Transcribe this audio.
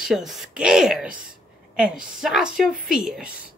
Scarce and Sasha Fierce.